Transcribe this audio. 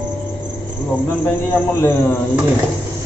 Lockdown ପାଇଁକି ଆମର ଇଏ।